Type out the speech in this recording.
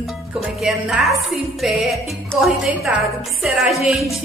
Como é que é? Nasce em pé e corre deitado. O que será, gente?